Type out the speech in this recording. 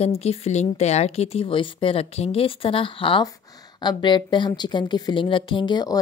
Chicken की filling तैयार की थी वो इस पर रखेंगे। इस तरह हाफ ब्रेड पे हम चिकन की फिलिंग रखेंगे और।